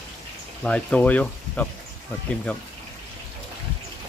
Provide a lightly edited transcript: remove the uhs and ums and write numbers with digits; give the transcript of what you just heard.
หลายตัวอยู่ครับ มากินครับ